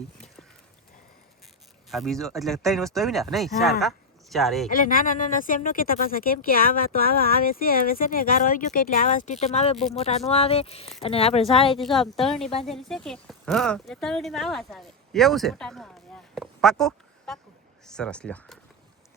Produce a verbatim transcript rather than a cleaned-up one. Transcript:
આ બીજો, એટલે ત્રણ વસ્તુ આવી ને? નહીં, ચાર કા ચાર એક. એટલે નાના નાના સેમ નો કેતા પાછા, કેમ કે આવા તો આવા આવે છે. હવે છે ને ગારો આવી ગયો કે એટલે આવા ટીટમ આવે, બહુ મોટા નો આવે. અને આપણે ઝાડેથી જો આમ તરણી બાંધેલી છે કે હા એટલે તરણીમાં આવા જ આવે. એવું છે? મોટા નો આવે, હા. પાકું? પાકું. સરસ, લ્યો.